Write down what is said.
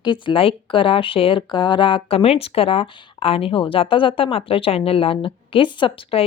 नक्कीच लाईक करा, शेअर करा, कमेंट्स करा आणि हो, जाता जाता मात्र चॅनलला नक्कीच सबस्क्राईब.